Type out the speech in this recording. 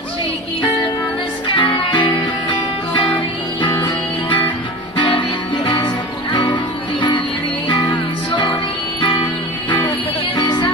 She keeps it from the sky. Everything is.